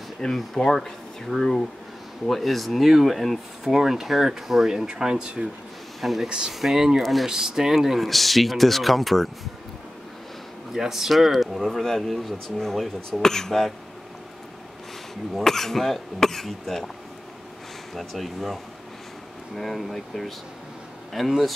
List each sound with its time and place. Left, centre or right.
0.2 s speech: centre
5.9 s speech: centre
6.2 s speech: centre
10.7 s speech: centre
15.4 s speech: centre
17.9 s speech: centre